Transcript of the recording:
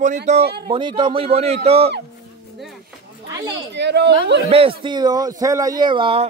Bonito, bonito, muy bonito. Vestido se la lleva.